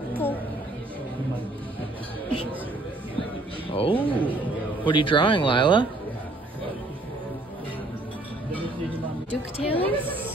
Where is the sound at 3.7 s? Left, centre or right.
Centre.